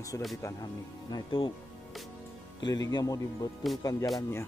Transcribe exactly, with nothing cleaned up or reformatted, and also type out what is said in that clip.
Sudah ditanami. Nah, itu kelilingnya mau dibetulkan jalannya.